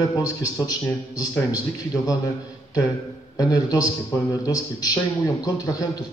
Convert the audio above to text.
Te polskie stocznie zostają zlikwidowane, te NRD-owskie, po NRD-owskie przejmują kontrahentów.